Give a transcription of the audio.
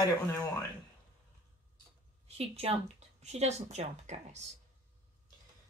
It when I want. She jumped. She doesn't jump, guys.